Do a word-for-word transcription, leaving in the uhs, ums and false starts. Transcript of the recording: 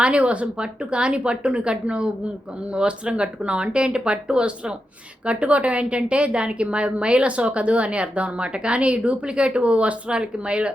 కాని వస్త్రం, పట్టు కాని పట్టును కట్టిన వస్త్రం కట్టుకున్నాం అంటే ఏంటి? పట్టు వస్త్రం కట్టుకోవటం ఏంటంటే దానికి మైల సోకదు అని అర్థం అనమాట. కానీ ఈ డూప్లికేట్ వస్త్రాలకి మైల.